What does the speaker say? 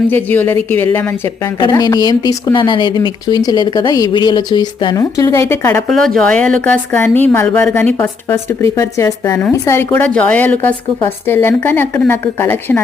ఎంజే జ్యువెలరీకి వెళ్ళామని చెప్పాం కదా. నేను ఏం తీసుకున్నాను అనేది మీకు చూపించలేదు కదా, ఈ వీడియోలో చూపిస్తాను. యాక్చువల్గా అయితే కడపలో జాయ్ ఆలుక్కాస్ కానీ మలబార్ కానీ ఫస్ట్ ప్రిఫర్ చేస్తాను. ఈసారి కూడా జాయ్ ఆలుక్కాస్ కు ఫస్ట్ వెళ్ళాను, కానీ అక్కడ నాకు కలెక్షన్